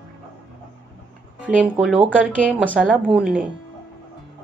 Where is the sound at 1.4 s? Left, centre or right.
Centre.